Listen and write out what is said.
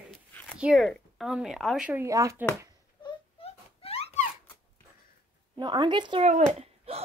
Here, I'll show you after. No, I'm gonna throw it.